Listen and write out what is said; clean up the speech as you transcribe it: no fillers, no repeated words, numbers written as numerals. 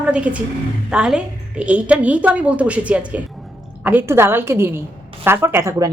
আমরা দেখেছি। তাহলে এইটা নিয়েই তো আমি বলতে বসেছি আজকে। আগে একটু দালালকে দিয়ে নিই, তারপর ক্যাথাকুড়ানি।